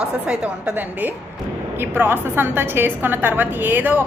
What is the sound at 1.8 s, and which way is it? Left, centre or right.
A woman's voice, right.